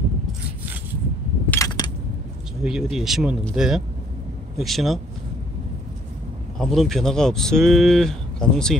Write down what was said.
자, 여기 어디에 심었는데 역시나 아무런 변화가 없을 가능성이.